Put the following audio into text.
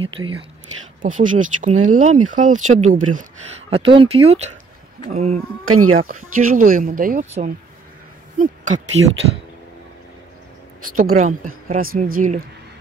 Нету ее. По фужерчику налила, Михалыч одобрил. А то он пьет коньяк. Тяжело ему дается он. Ну, как пьет. 100 грамм раз в неделю.